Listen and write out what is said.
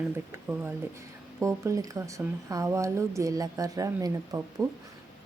పెట్టుకోవాలి. పోపుల కోసం ఆవాలు, జీలకర్ర, మినపప్పు.